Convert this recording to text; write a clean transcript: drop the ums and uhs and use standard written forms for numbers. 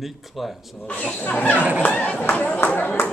Unique class.